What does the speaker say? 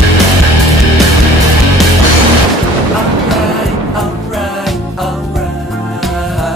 Alright, alright, alright.